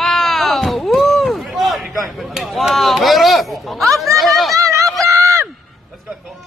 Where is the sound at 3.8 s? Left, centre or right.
Right.